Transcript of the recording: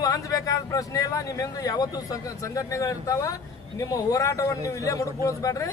ಅಂಜಬೇಕಾದ ಪ್ರಶ್ನೆ ಇಲ್ಲ. ನಿಮ್ಮಿಂದ ಯಾವತ್ತೂ ಸಂಘಟನೆಗಳಿರ್ತಾವ. ನಿಮ್ಮ ಹೋರಾಟವನ್ನು ನೀವು ಇಲ್ಲೇ ಮುಡುಕೊಳಿಸ್ಬೇಡ್ರಿ.